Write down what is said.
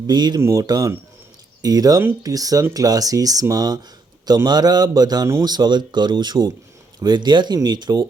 બીર મોટન ઈરમ tuition ક્લાસીસમાં તમારા બધાનું સ્વાગત કરું છું. વિદ્યાર્થી મિત્રો.